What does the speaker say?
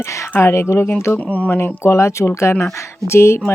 আর এগুলো কিন্তু মানে গলা চুলকায় না, যেই।